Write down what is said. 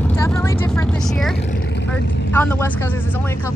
Definitely different this year, or on the West Coast, there's only a couple.